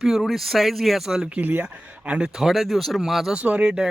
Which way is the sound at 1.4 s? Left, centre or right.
Right.